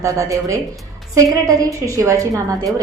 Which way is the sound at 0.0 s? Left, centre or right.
Centre.